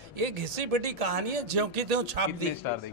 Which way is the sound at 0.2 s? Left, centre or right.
Right.